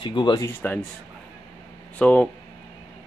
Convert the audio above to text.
Si Google Assistant. So,